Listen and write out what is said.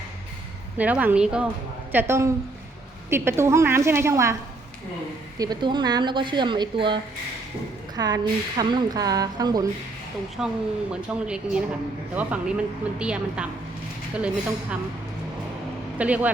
ในระหว่างนี้ก็จะต้อง ติดประตูห้องน้ำใช่ไหมช่างวา ติดประตูห้องน้ำแล้วก็เชื่อมไอตัว คานค้ำหลังคาข้างบนตรงช่องเหมือนช่องเล็กๆอย่างนี้นะคะ แต่ว่าฝั่งนี้มันเตี้ยมันต่ำ ก็เลยไม่ต้องค้ำ ก็เรียกว่า